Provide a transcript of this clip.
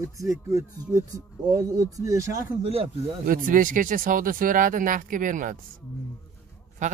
32, 33, 30, hozir 35 har xil bo'lyapti-da. 35 gacha savdo so'radi, naqdga bermadingiz.